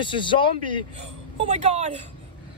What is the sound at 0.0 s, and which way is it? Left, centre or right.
Speech, centre.